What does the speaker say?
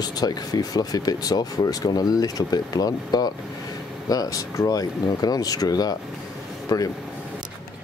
Just take a few fluffy bits off where it's gone a little bit blunt, but that's great. Now I can unscrew that. Brilliant.